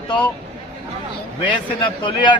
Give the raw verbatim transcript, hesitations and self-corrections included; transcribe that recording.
తో వేసిన తొలి.